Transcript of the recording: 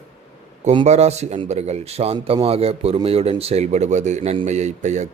கும்பராசி அன்பர்கள் சாந்தமாக பொறுமையுடன் செயல்படுவது நன்மையை பயக்கும்.